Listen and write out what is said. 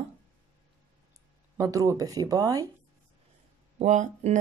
مضروبة في pi.